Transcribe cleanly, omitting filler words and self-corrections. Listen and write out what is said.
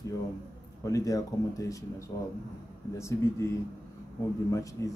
Your holiday accommodation as well in the CBD will be much easier.